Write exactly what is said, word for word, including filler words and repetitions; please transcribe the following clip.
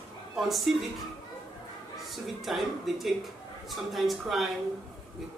On civic, civic time, they take sometimes crime,